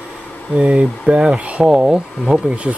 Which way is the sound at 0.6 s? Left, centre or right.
Right.